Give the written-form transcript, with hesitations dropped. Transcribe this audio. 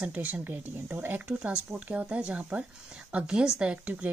Concentration gradient. और active transport क्या होता है, जहां पर against the active.